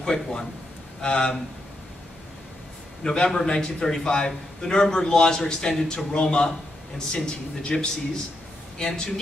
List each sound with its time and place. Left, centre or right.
0.0 s a man's voice: centre
3.0 s a man's voice: centre